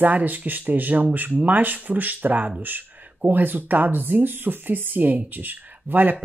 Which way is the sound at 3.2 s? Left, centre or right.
Right.